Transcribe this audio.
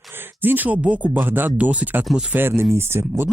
З іншого боку, Багдад досить атмосферне місце.